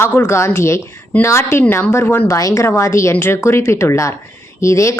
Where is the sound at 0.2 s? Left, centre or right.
Left.